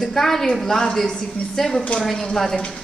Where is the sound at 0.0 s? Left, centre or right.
Centre.